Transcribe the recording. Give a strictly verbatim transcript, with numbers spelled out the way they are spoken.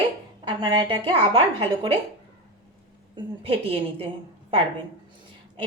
আপনারা এটাকে আবার ভালো করে ফেটিয়ে নিতে পারবেন।